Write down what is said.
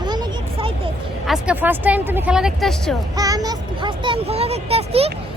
অনেক এক্সাইটেড। আজকে first time তুমি খেলা দেখতে আসছো? হ্যাঁ, আমি আজকে ফার্স্ট টাইম খেলা দেখতে আসছি।